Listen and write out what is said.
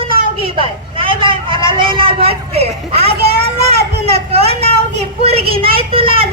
नाव घे बाय. नाही बाय, मला लय लाज वाटते. अगं लाजू नको, नाव घे. पोरगी नाही तुला.